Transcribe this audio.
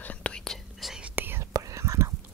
En Twitch 6 días por semana.